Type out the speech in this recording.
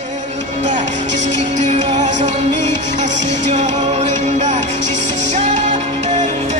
Back, just keep your eyes on me. I said you're holding back. She said, shut up.